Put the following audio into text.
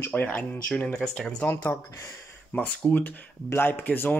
Euch einen schönen restlichen Sonntag. Mach's gut, bleibt gesund.